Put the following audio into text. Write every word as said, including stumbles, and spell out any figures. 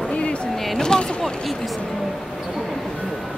いいですね。N 番そこいいですね。